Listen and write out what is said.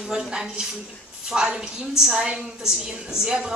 Wir wollten eigentlich vor allem ihm zeigen, dass wir ihn sehr brauchen.